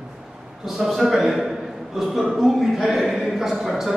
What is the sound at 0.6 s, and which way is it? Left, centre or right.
A man's voice, centre.